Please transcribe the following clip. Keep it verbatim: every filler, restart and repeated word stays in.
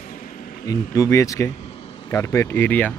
In two B H K carpet area.